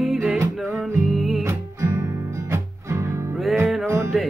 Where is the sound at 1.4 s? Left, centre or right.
Right.